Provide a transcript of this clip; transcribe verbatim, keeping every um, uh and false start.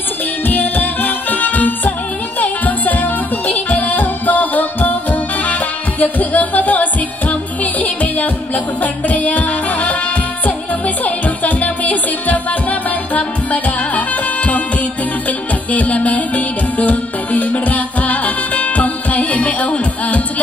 มีเมียแล้วถูกใจยังไงต้องแซวถึงมีเมียแล้วก็โหโก อย่าเคืองก็โทษสิบคำมีไม่ย้ำและคุณภรรยา ใจเราไม่ใช่ลูกจันทร์นะมีสิบจะฟันนะมันธรรมดาของดีถึงเป็นกับเดและแม้มีดังดวงแต่ดีมันราคาของใครไม่เอาหรอกอาจจะ